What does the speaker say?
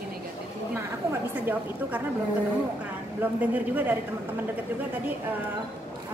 Negatif. Nah, aku nggak bisa jawab itu karena belum ketemu kan, belum dengar juga dari teman-teman dekat juga tadi.